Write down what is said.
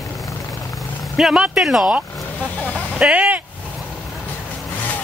みんな待ってるの？え？